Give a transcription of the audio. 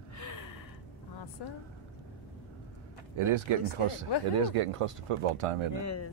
Awesome. It is getting close. It is getting close to football time, isn't it?